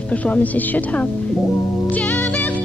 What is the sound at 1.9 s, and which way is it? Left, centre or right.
Music, left.